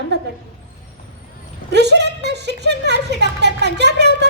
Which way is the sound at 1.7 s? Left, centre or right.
Right.